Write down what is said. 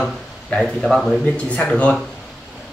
Đấy thì các bác mới biết chính xác được thôi.